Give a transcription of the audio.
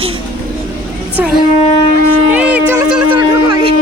চলো, এই চলো চলো চলো, ঢোকো আগে।